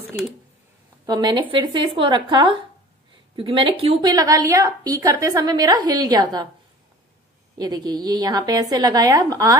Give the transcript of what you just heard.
की। तो मैंने फिर से इसको रखा, क्योंकि मैंने क्यू पे लगा लिया, पी करते समय मेरा हिल गया था। ये देखिए, ये यहाँ पे ऐसे लगाया।